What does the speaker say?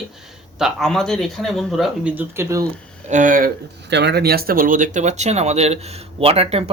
তা আমাদের এখানে বন্ধুরা, বিদ্যুৎকে একটু ক্যামেরাটা নিয়ে আসতে বলবো। দেখতে পাচ্ছেন আমাদের ওয়াটার।